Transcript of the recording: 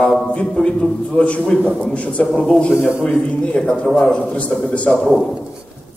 Відповідь тут очевидна, тому що це продовження тої війни, яка триває вже 350 років.